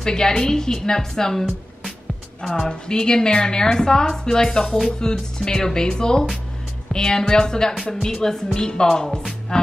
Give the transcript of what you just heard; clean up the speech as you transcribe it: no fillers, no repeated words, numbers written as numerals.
Spaghetti, heating up some vegan marinara sauce. We like the Whole Foods tomato basil. And we also got some meatless meatballs.